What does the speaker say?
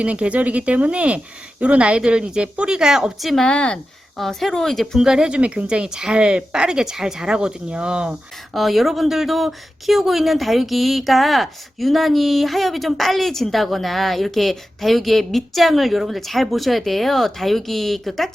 있는 계절이기 때문에 이런 아이들은 이제 뿌리가 없지만 새로 이제 분갈이 해주면 굉장히 빠르게 잘 자라거든요. 여러분들도 키우고 있는 다육이가 유난히 하엽이 좀 빨리 진다거나 이렇게 다육이의 밑장을 여러분들 잘 보셔야 돼요. 다육이 그